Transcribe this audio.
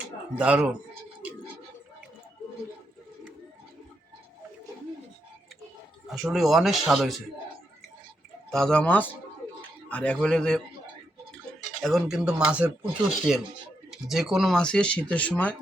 দারুণ, আসলে অনেক স্বাদ হয়েছে তাজা মাছ। আর এক হলে যে এখন কিন্তু মাছের প্রচুর তেল, যে কোনো মাছই শীতের সময়।